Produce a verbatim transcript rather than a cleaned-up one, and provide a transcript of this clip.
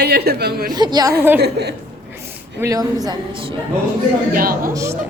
Her yerde ben varım. Yani vlogum güzelleşiyor. Ya. İşte.